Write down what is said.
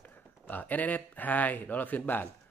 SSS2, đó là phiên bản.